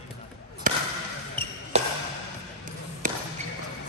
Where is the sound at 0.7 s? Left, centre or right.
Right.